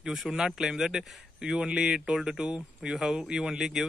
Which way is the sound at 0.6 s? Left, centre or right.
Centre.